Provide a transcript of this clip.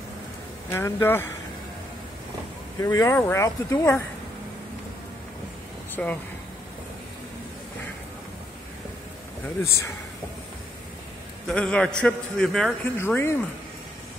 And here we are, we're out the door. So that is our trip to the American dream.